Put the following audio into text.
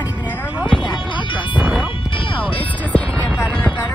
Even at our low yet. Progress. No, it's just going to get better and better.